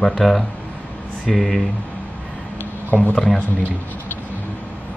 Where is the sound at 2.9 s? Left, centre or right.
Centre.